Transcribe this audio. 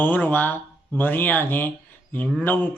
ಗೌರವ, ಮರ್ಯಾದೆ ಎಲ್ಲವೂ.